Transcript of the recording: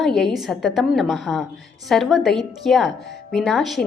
ಯೈ ಸತತಂ ನಮಃ. ಸರ್ವದೈತ್ಯ ವಿನಾಶಿನಿ.